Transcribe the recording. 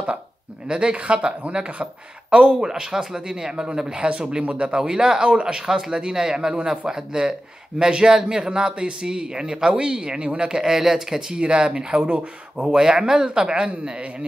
لديك خطأ، هناك خطأ. أو الأشخاص الذين يعملون بالحاسوب لمدة طويلة، أو الأشخاص الذين يعملون في واحد مجال مغناطيسي يعني قوي، يعني هناك آلات كثيرة من حوله وهو يعمل، طبعا يعني.